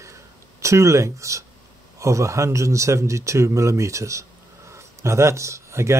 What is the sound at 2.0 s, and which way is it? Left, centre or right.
Speech, right.